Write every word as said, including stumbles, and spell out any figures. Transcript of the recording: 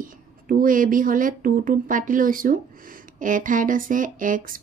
Two A B হ'লে two two পাতি লৈছোঁ। এ ঠাইত আছে এক্স।